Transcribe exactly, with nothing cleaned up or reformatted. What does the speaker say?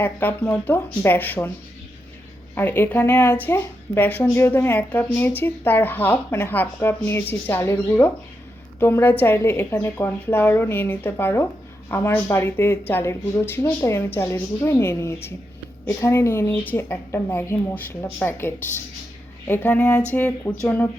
এক কাপ মতো বেসন। আর এখানে আছে বেসন, যেহেতু আমি এক কাপ নিয়েছি তার হাফ, মানে হাফ কাপ নিয়েছি চালের গুঁড়ো। তোমরা চাইলে এখানে কর্নফ্লাওয়ারও নিয়ে নিতে পারো। আমার বাড়িতে চালের গুঁড়ো ছিল, তাই আমি চালের গুঁড়োই নিয়ে নিয়েছি। এখানে নিয়ে নিয়েছি একটা ম্যাগি মশলা প্যাকেট। এখানে আছে কুচনো।